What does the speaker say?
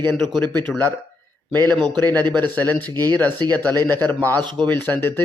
என்று குறிப்பிட்டுள்ளார். மேலும் உக்ரைன் அதிபர் செலன்ஸ்கியை ரஷ்ய தலைநகர் மாஸ்கோவில் சந்தித்து